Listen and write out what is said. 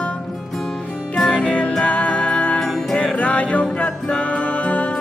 Kädellään Herra johdattaa.